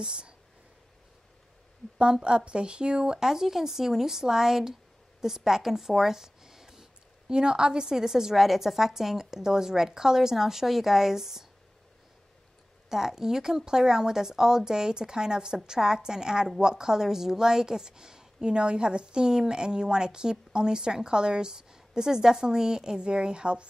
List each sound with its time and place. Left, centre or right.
0.0 s a woman's voice: right
2.2 s a woman's voice: right
3.2 s speech: centre
12.9 s a woman's voice: centre